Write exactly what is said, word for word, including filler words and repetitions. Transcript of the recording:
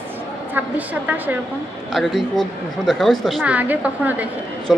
ছাব্বিশ সাতাশ এরকম। আগে কি কোনো সময় দেখা হয়েছে তার সাথে? না, আগে কখনো দেখিনি। চলো।